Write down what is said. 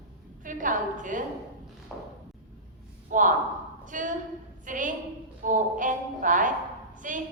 Full count. 1, 2, 3, 4 and 5, 6.